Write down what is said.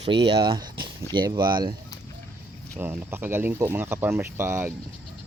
Freya, Yeval. So napakagaling po mga ka-farmers pag